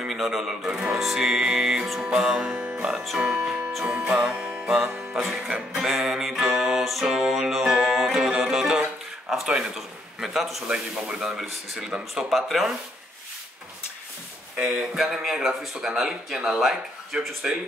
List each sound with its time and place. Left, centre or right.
0.0 s music: centre
3.2 s speech: centre
3.8 s music: right
9.3 s a man's voice: centre
11.1 s music: centre
12.3 s a man's voice: centre
14.6 s music: centre